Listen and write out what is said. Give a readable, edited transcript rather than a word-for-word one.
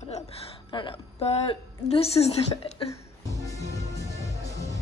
Put it up. I don't know, but this is the fit.